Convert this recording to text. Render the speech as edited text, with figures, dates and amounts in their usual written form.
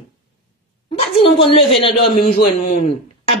M pa di nou m konn leve nan dòmi m jwenn moun ap.